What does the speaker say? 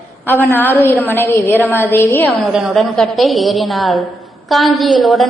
அவன் ஆருயிர் மனைவி வீரமாதேவி அவனுடன் உடன்கட்டை ஏறினாள். காஞ்சியில் உடன்